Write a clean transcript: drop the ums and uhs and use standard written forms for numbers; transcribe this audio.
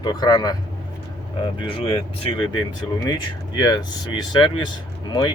Охрана двіжує цілий день, цілу ніч. Є свій сервіс, мийка.